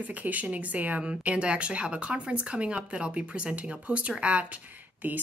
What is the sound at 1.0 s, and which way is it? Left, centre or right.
Speech, right.